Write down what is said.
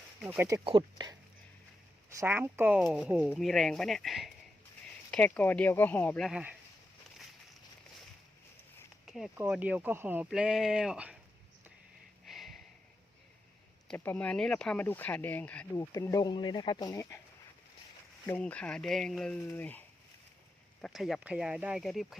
เราก็จะขุด สามกอโอ้โห มีแรงปะเนี่ย แค่กอเดียวก็หอบแล้วค่ะ แค่กอเดียวก็หอบแล้ว จะประมาณนี้เราพามาดูขาแดงค่ะ ดูเป็นดงเลยนะคะ ตรงนี้ ดงขาแดงเลย ถ้าขยับขยายได้ก็รีบ